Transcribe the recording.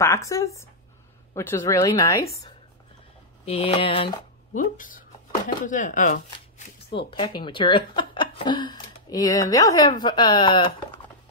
Boxes, which is really nice. And whoops, what the heck was that? Oh, this little packing material. And they all have